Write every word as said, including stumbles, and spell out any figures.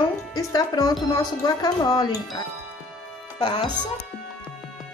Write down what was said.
Está pronto o nosso guacamole. Passa.